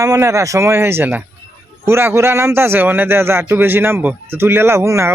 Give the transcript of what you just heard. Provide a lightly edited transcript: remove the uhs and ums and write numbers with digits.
মনে আর সময় হয়েছে না, কুড়া কুড়া নামতাছে, অনেক দেয়া যা একটু বেশি নামবো তো তুলে লাভ না।